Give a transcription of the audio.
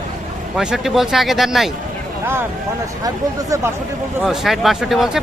65 বলছে, আগে দেন নাই? না, মানে 60 বলতেছে, 62 বলতেছে। ও, 60 62 বলছে।